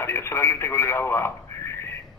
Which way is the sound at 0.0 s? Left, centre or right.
Left.